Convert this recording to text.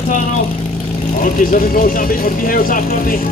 Ano. Holky zařeknou, aby odbíhají od základny.